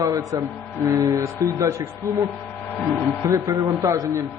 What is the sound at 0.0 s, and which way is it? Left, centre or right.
Speech, right.